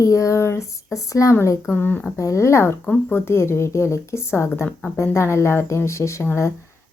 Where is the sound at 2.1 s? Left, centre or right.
Left.